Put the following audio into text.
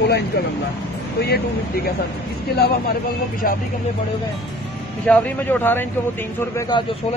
16 inch का गमला, तो ये 250 का सर। इसके अलावा हमारे पास वो पेशावरी गमले पड़े हुए हैं। पेशावरी में जो 18 इंच का वो 300 रुपये का, जो 16।